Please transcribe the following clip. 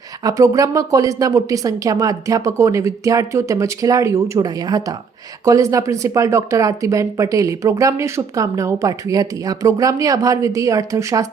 આ પ્રોગ્રામમાં કોલેજના મોટી સંખ્યામાં અધ્યાપકો અને વિદ્યાર્થીઓ તેમજ ખેલાડીઓ જોડાયા હતા. કોલેજના પ્રિન્સિપાલ ડોક્ટર આરતીબેન પટેલે પ્રોગ્રામની શુભકામનાઓ પાઠવી હતી. આ પ્રોગ્રામની આભાર વિધિ અર્થશાસ્ત્ર.